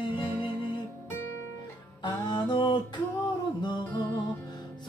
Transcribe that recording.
あの頃の。